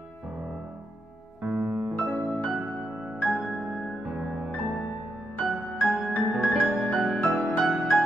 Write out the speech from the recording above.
(no speech)